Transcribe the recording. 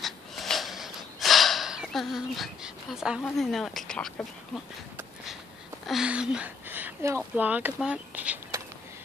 Plus I want to know what to talk about. I don't vlog much.